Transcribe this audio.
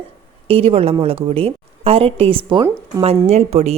എരിവുള്ള മുളക് പൊടിയും അര ടീസ്പൂൺ മഞ്ഞൾപ്പൊടി.